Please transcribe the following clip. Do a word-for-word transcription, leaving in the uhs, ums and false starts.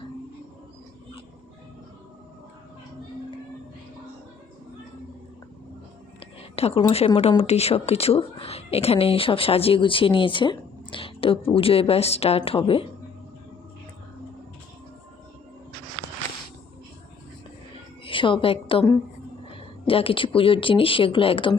ঠাকুরমশাই মোটামুটি সব কিছু এখানে সব সাজিয়ে গুছিয়ে নিয়েছে। তো পুজো এবার স্টার্ট হবে। সব একদম যা কিছু পুজোর জিনিস সেগুলো একদম।